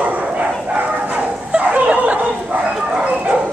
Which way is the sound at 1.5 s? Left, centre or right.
Right.